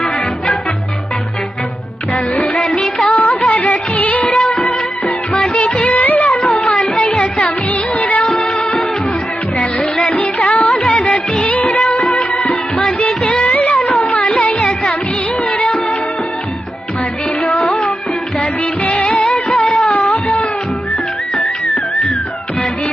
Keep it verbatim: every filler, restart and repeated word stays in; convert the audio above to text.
చల్లని సాగర తీరం మది జిల్లను మలయ సమీరం. చల్లని సాగర తీరం మది జిల్లను మలయ సమీరం. మదిలో కదిలే సరాగం మది.